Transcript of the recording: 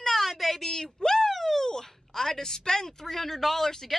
Baby! Woo! I had to spend $300 to get